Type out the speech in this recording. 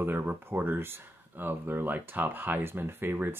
Their reporters of their like top Heisman favorites.